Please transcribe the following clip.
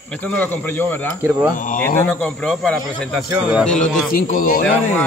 Esto no lo compré yo, ¿verdad? ¿Quiere probar? No. Esto lo compró para presentación. De los de $5.